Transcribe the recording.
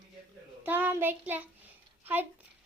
Tamam, bekle. Hadi.